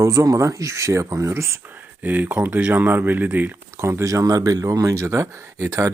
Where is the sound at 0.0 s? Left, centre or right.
Right.